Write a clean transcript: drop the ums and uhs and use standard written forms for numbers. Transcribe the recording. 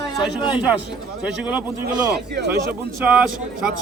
650, 600 গেল, 50 গেল, 650, 700।